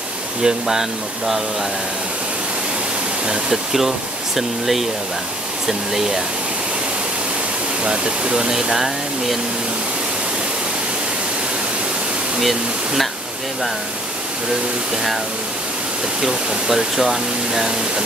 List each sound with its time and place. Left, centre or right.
0.4 s speech: centre
4.4 s speech: centre
7.8 s speech: right; by 9.4 s centre
12.4 s speech: centre
16.2 s speech: centre